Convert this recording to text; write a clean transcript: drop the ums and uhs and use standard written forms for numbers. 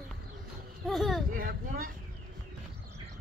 ये है कौन है?